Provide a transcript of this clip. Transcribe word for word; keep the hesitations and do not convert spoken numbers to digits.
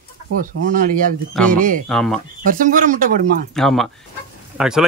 ஓ, சோனாலியா இது பேரு? ஆமாம். வருஷம் பூரா முட்டை போடுமா? ஆமாம். ஆக்சுவலாக.